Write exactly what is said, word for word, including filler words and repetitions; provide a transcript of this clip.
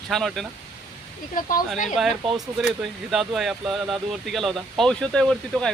छान वाटते ना? इकडे पाऊस नाही. आणि बाहेर पाऊस वगैरे येतोय. हे दादू आहे आपला, दादू वरती गेला होता. पाऊस येतोय वरती, तो काय.